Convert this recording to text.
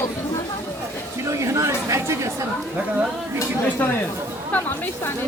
Kilo yeni gerçek. Ne kadar? 5 tane. Tamam, 5 tane.